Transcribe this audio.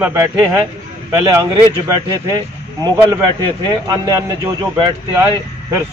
में बैठे हैं। पहले अंग्रेज बैठे थे, मुगल बैठे थे, अन्य अन्य जो जो बैठते आए, फिर।